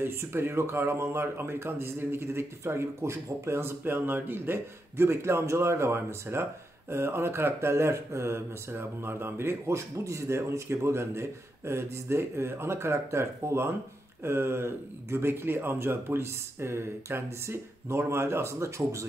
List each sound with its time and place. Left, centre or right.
0.0 s speech: right